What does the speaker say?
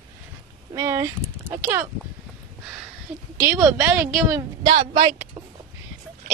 Man, I can't. Devo better give me that bike.